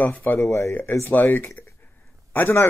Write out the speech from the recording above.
By the way, is like, I don't know.